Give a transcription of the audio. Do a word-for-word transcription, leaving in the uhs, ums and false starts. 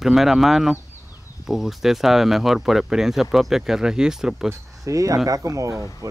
Primera mano, pues usted sabe mejor por experiencia propia que el registro, pues. Sí, acá como.